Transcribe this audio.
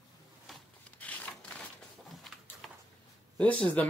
This is the